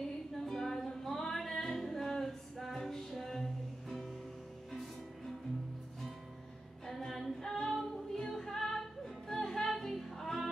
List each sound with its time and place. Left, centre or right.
0.3 s music: centre
6.9 s female singing: centre